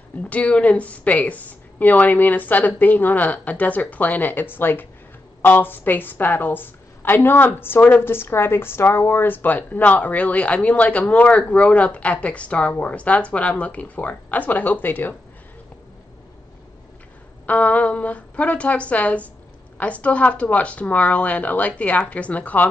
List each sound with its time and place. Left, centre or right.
0.2 s a woman's voice: centre
17.5 s a woman's voice: centre